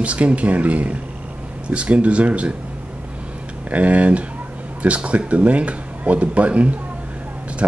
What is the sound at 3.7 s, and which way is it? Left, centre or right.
Speech, right.